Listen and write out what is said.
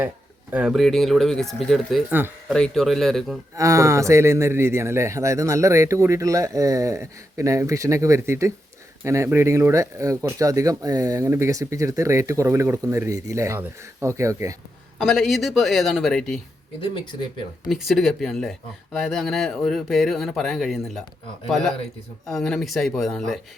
ബ്രീഡിങ്ങിലൂടെ വികസിപ്പിച്ചെടുത്ത് rate കുറവിലായിരിക്കും. Sale ചെയ്യുന്ന ഒരു രീതിയാണ് അല്ലേ? അതായത് നല്ല റേറ്റ് കൂടിയിട്ടുള്ള പിന്നെ ഫിഷിനൊക്കെ വരുത്തിയിട്ട് അങ്ങനെ ബ്രീഡിങ്ങിലൂടെ കുറച്ചധികം അങ്ങനെ വികസിപ്പിച്ചെടുത്ത് റേറ്റ് കുറവിൽ കൊടുക്കുന്ന ഒരു രീതി അല്ലേ? അതെ. ഓക്കെ. അമല, ഇതിപ്പോൾ ഏതാണ് വെറൈറ്റി? ഇത് മിക്സ്ഡ് ഗപ്പിയാണ്. മിക്സ്ഡ് ഗപ്പിയാണല്ലേ? അതായത് അങ്ങനെ ഒരു പേര് അങ്ങനെ പറയാൻ കഴിയുന്നില്ല, പല വെറൈറ്റീസും അങ്ങനെ മിക്സ് ആയി പോയതാണല്ലേ?